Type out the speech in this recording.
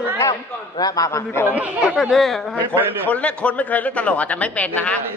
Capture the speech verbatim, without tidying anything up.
แล้วมามา ผมนี่ คนคนเล่นคนไม่เคยเล่นตลกอาจจะไม่เป็นนะฮะ